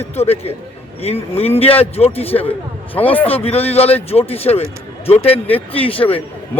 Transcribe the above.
রেখে ইন্ডিয়া জোট হিসেবে, সমস্ত বিরোধী দলের জোট হিসেবে, জোটের নেত্রী হিসেবে।